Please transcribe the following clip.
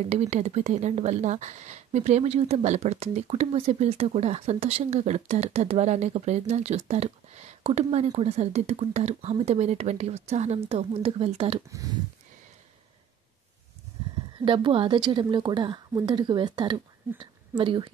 రెండింటి అధిపతి అయినందువలన మీ ప్రేమ జీవితం బలపడుతుంది. కుటుంబ సభ్యులతో కూడా సంతోషంగా గడుపుతారు. తద్వారా అనేక ప్రయోజనాలు చూస్తారు. కుటుంబాన్ని కూడా సరిదిద్దుకుంటారు. అమితమైనటువంటి ఉత్సాహంతో ముందుకు వెళ్తారు. డబ్బు ఆదా చేయడంలో కూడా ముందడుగు వేస్తారు. మరియు